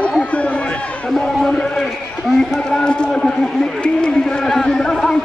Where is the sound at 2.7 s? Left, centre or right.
Centre.